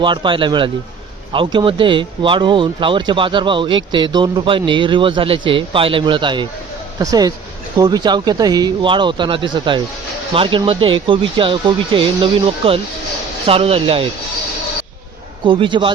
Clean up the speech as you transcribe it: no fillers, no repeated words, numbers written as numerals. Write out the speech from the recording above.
वाढ पाहायला मिळाली. आवकेमध्ये वाढ होऊन फ्लावरचे बाजारभाव 1 ते 2 रुपयांनी रिवर्स झाल्याचे पाहायला मिळत आहे. तसेच कोबीच्या आवकेतही वाढ होताना दिसत आहे. मार्केटमध्ये कोबीचे नवीन वक्कल चालू झालेले आहेत. कोबीचे बाजार.